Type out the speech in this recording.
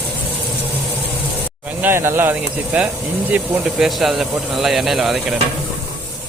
வெங்காயம் நல்லா வதங்கிச்சு. இப்போ இஞ்சி பூண்டு பேஸ்ட் அதில் போட்டு நல்லா எண்ணெயில் வதக்கிடணும்.